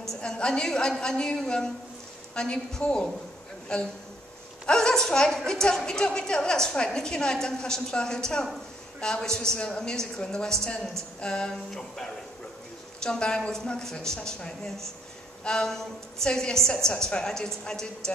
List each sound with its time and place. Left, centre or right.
0.2 s a woman's voice: centre